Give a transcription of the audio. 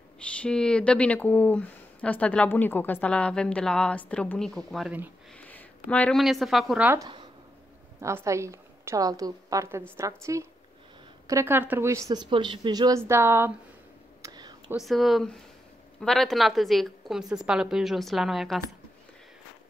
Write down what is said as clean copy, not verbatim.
Și dă bine cu asta de la bunicul, că asta l avem de la străbunicul, cum ar veni. Mai rămâne să fac curat. Asta e cealaltă parte a distracției. Cred că ar trebui să spăl și pe jos, dar o să vă arăt în altă zi cum se spală pe jos la noi acasă.